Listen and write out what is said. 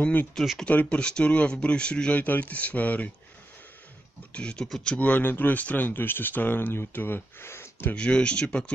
Mít trošku tady prostoru a vybrousit už i tady ty sféry. Protože to potřebuji i na druhé straně, to ještě stále není hotové. Takže ještě pak to.